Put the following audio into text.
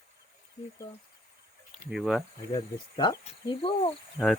ही बघ. ह्याच्यात दिसता. ही बघ.